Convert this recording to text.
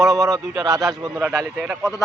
বড় বড় দুইটা রাজহাঁস বন্ধুরা ডালিতে। এটা কত?